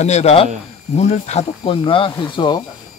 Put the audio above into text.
아내라 문을 닫았거나 해서.